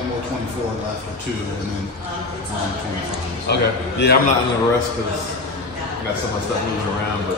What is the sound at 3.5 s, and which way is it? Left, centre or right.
Speech, left.